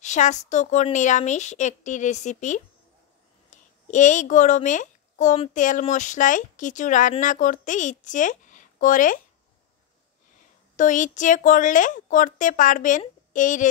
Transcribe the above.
স্বাস্থ্যকর নিরামিষ একটি রেসিপি। এই গরমে কম তেল মশলায় কিছু রান্না করতে ইচ্ছে করে, তো ইচ্ছে করলে করতে পারবেন এই।